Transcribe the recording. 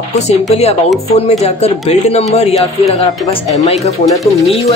आपको simply about phone में जाकर बिल्ड नंबर या फिर अगर आपके पास MI का फोन है तो MIUI